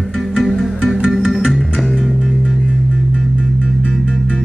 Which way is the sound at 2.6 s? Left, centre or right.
Centre.